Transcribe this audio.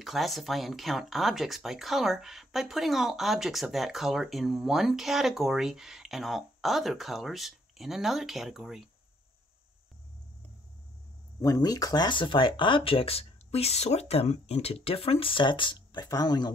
Classify and count objects by color by putting all objects of that color in one category and all other colors in another category. When we classify objects, we sort them into different sets by following a